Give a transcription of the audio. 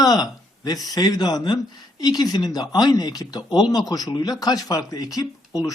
Ve Sevda'nın ikisinin de aynı ekipte olma koşuluyla kaç farklı ekip